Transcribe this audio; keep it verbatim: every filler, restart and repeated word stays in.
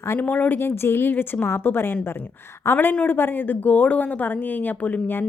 അനുമോളോട് ഞാൻ ജയിലിൽ വെച്ച് മാപ്പ് പറയാൻ പറഞ്ഞു. അവളെന്നോട് പറഞ്ഞത് ഗോഡ് വന്ന് പറഞ്ഞു കഴിഞ്ഞാൽ പോലും ഞാൻ.